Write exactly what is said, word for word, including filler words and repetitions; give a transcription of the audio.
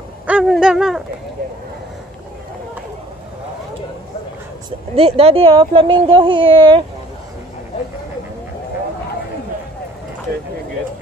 I'm the ma- Daddy, oh, flamingo here. Okay, you're good.